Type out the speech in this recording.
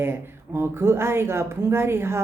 그 아이가 분갈이.